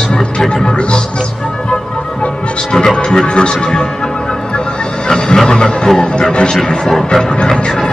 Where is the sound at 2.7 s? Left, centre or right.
Centre.